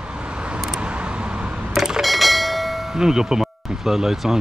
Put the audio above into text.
I'm going to go put my floodlights on.